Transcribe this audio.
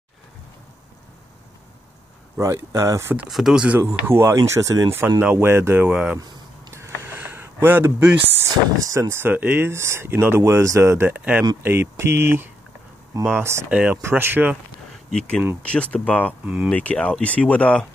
Right, for those who are interested in finding out where the boost sensor is, in other words, the MAP, mass air pressure, you can just about make it out. You see where that